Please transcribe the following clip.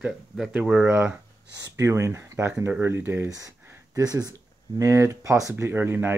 that they were spewing back in the early days. This is mid, possibly early 90s.